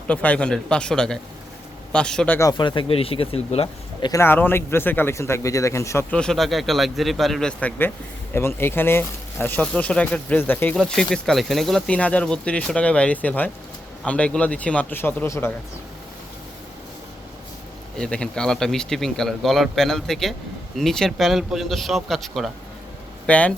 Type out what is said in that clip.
500, 500 টাকায়, 500 টাকা অফারে থাকবে ঋষিকা সিল্কগুলো। এখানে আরও অনেক ড্রেসের কালেকশন থাকবে। যে দেখেন 1700 টাকা একটা luxury party dress থাকবে এবং এখানে 1700 টাকা একটা ড্রেস দেখে। এগুলো three piece collection, এগুলো 3000 3200 টাকায় বাইরে সেল হয়, আমরা এগুলো দিচ্ছি মাত্র 1700 টাকা। এই যে দেখেন কালারটা মিষ্টি পিঙ্ক কালার, গলার প্যানেল থেকে নিচের প্যানেল পর্যন্ত সব কাজ করা, প্যান্ট।